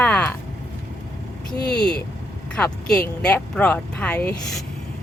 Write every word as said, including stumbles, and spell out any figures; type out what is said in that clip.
พี่ขับเก่งและปลอดภัย